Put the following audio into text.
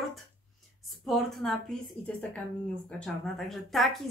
Sport napis i to jest taka miniówka czarna, także taki